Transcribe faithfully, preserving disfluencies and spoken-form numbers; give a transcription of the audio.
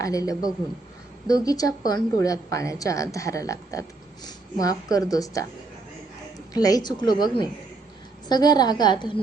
आलेलं बघून दोघीच्या पण डोळ्यात पाण्याच्या धारा लागतात. माफ कर दोस्ता, लई चुकलो बघ मी. सगळ्या रागात.